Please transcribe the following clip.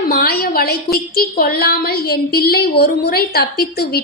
மாய வலைக்குள் சிக்கிக் கொள்ளாமல் என் பிள்ளை ஒருமுறை தப்பித்து.